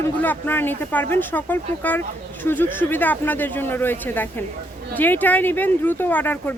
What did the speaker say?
গুলো আপনারা নিতে পারবেন। সকল প্রকার সুযোগ সুবিধা আপনাদের জন্য রয়েছে। দেখেন, যেটাই নেবেন দ্রুত অর্ডার করবেন।